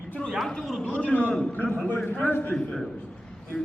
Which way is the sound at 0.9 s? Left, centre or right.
Left.